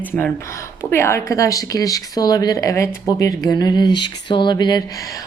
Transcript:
Etmiyorum. Bu bir arkadaşlık ilişkisi olabilir. Evet, bu bir gönül ilişkisi olabilir.